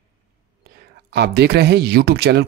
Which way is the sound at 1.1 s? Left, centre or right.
Right.